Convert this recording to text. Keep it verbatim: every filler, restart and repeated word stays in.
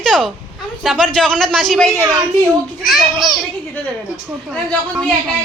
তো তারপর জগন্নাথ মাসি বাড়ি যাবে, বলছি, ও কিছু জগন্নাথকে নাকি যেতে দেবে না। ছোট। আমি যখন তুই একা।